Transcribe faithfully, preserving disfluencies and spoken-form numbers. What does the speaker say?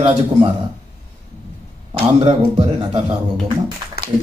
ರಾಜಕುಮಾರ, ಆಂಧ್ರ ಒಬ್ಬರೇ ನಟ ಸಾರ್ವಭೌಮ.